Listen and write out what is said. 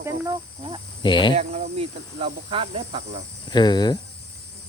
เป็นโรคแล้ว เอ๋ แปลงเรามีเราบ่คาดได้ผักเรา เออ